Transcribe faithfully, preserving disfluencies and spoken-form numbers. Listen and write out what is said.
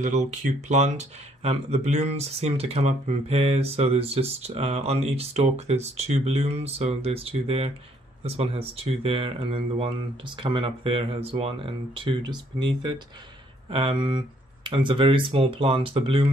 Little cute plant. Um, the blooms seem to come up in pairs, so there's just uh, on each stalk there's two blooms, so there's two there. This one has two there, and then the one just coming up there has one and two just beneath it. Um, and it's a very small plant. The blooms